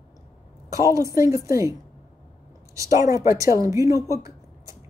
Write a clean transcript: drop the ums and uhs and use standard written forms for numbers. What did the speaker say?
Call a thing a thing. Start off by telling them, you know what?